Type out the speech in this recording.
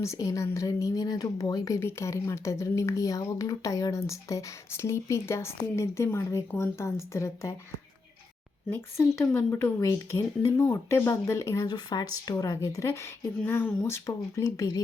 ಏನಂದರೆ, ನೀವೇನಾದರೂ ಬಾಯ್ baby carry ಮಾಡ್ತಾಯಿದ್ರೆ ನಿಮಗೆ ಯಾವಾಗಲೂ ಟಯರ್ಡ್ ಅನಿಸುತ್ತೆ, ಸ್ಲೀಪಿ, ಜಾಸ್ತಿ ನಿದ್ದೆ ಮಾಡಬೇಕು ಅಂತ ಅನಿಸ್ತಿರುತ್ತೆ. ನೆಕ್ಸ್ಟ್ ಸಿಂಪ್ಟಮ್ ಬಂದ್ಬಿಟ್ಟು ವೆಯ್ಟ್ ಗೇನ್. ನಿಮ್ಮ ಹೊಟ್ಟೆ ಭಾಗದಲ್ಲಿ ಏನಾದರೂ ಫ್ಯಾಟ್ ಸ್ಟೋರ್ ಆಗಿದ್ದರೆ ಇದನ್ನ most probably baby.